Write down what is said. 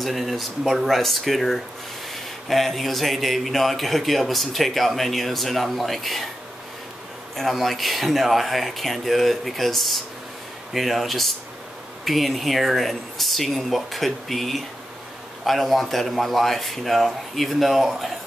In his motorized scooter, and he goes, "Hey Dave, you know, I can hook you up with some takeout menus." And I'm like, no, I can't do it because, you know, just being here and seeing what could be, I don't want that in my life, you know. Even though